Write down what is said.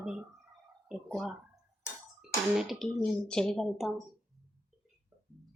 ఎక్కువ అన్నిటికీ మేము చేయగలుగుతాం.